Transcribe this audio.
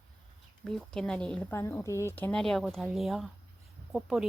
미국 개나리 일반 우리 개나리하고 달리요. 꽃볼이.